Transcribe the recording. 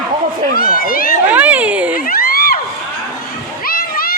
เขาก็เซ็งเหรอ เฮ้ย